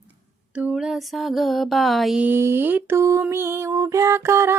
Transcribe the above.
तुळसा ग बाई तुम्ही उभ्या करा.